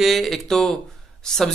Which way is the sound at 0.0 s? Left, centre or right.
Centre.